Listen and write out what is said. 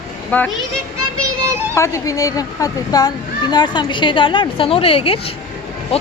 Bak. Birlikte binelim. Hadi binelim. Hadi ben binersen bir şey derler mi? Sen oraya geç. O